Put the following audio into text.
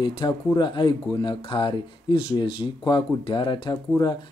Takura aigona kare, izvezvi kwakudhara. Takura.